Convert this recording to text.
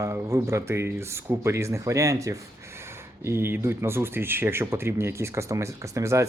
Вибрати з купи різних варіантів і йдуть на зустріч, якщо потрібні якісь кастомізації.